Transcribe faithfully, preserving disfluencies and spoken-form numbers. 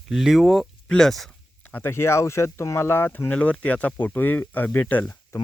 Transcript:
Leo plus. आता हे औषध तुम्हाला थंबनेलवरती याचा फोटोही भेटेल.